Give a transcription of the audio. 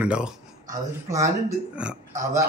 ഉണ്ടോ? അതൊരു പ്ലാൻ ഉണ്ട്. അത്.